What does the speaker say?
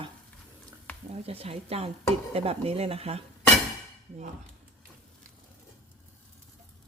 เราจะใช้จานปิดไปแบบนี้เลยนะคะ นี่